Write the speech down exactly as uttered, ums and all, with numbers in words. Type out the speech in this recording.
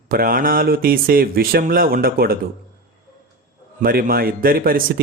ప్రాణాలు తీసే విషంలా ఉండకూడదు. మరి మా ఇద్దరి పరిస్థితి.